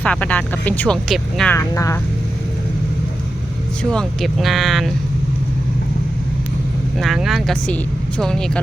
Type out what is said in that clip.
ฝ้าบาดาลก็เป็นช่วงเก็บงานนะคะ ช่วงเก็บงาน หน้างานก็สิช่วงนี้ก็